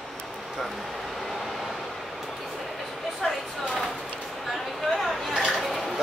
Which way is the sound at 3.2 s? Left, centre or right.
Centre.